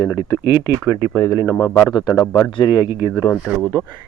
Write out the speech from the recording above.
ನಡೀತು. ಈ T20 ಪಂದ್ಯದಲ್ಲಿ ನಮ್ಮ ಭಾರತ ತಂಡ ಭರ್ಜರಿಯಾಗಿ ಗೆದ್ದರು ಅಂತ ಹೇಳ್ಬೋದು.